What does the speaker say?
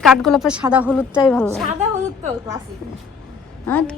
কাঠগোলাপের সাদা হলুদটাই ভালো লাগে। সাদা হলুদ তো ক্লাসিক। হ্যাঁ।